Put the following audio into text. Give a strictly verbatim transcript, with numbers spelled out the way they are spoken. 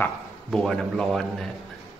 ฝักบัวน้ำร้อนนะฮะ